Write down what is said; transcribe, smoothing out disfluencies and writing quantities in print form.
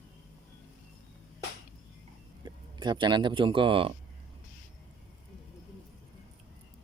ครับจากนั้นท่านผู้ชมก็